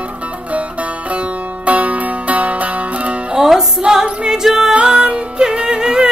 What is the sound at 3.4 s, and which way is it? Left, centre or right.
Music, centre.